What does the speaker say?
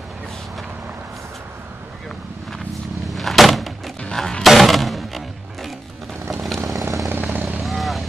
Here we go. All right.